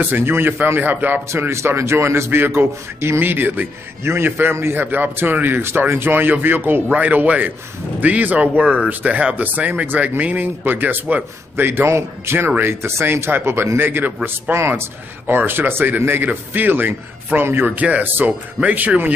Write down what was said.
Listen, you and your family have the opportunity to start enjoying this vehicle immediately. You and your family have the opportunity to start enjoying your vehicle right away. These are words that have the same exact meaning, but guess what? They don't generate the same type of a negative response, or should I say the negative feeling from your guests. So make sure when you